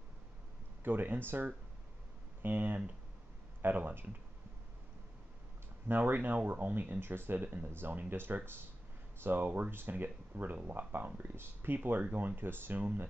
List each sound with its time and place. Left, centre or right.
0.8 s speech: right
5.9 s speech: right